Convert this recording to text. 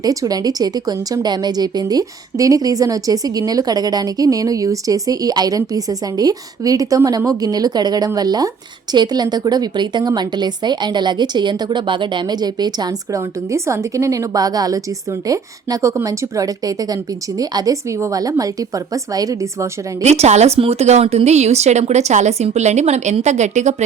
చూడండి, చేతి కొంచెం డ్యామేజ్ అయిపోయింది. దీనికి రీజన్ వచ్చేసి గిన్నెలు కడగడానికి నేను యూజ్ చేసే ఈ ఐరన్ పీసెస్ అండి. వీటితో మనము గిన్నెలు కడగడం వల్ల చేతులంతా కూడా విపరీతంగా మంటలేస్తాయి. అండ్ అలాగే చెయ్యంతా కూడా బాగా డ్యామేజ్ అయిపోయే ఛాన్స్ కూడా ఉంటుంది. సో అందుకనే నేను బాగా ఆలోచిస్తుంటే నాకు ఒక మంచి ప్రోడక్ట్ అయితే కనిపించింది. అదే స్వీవో వాళ్ళ multipurpose wire dish washer అండి. ఇది చాలా స్మూత్ గా ఉంటుంది. యూజ్ చేయడం కూడా చాలా సింపుల్ అండి. మనం ఎంత గట్టిగా